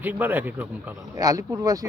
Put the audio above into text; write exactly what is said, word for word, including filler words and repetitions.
একবার এক এক রকম কালার। আলিপুরবাসী।